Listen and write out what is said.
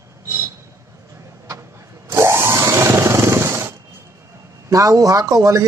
ನಾವು ಹಾಕೋ ಹೊಲಿಗೆ.